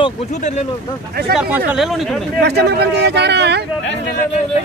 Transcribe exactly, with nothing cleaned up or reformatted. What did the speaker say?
कुछ तो ले लो, दस चार पाँच का ले लो। नहीं तुमने कस्टमर बन के ये जा रहा है।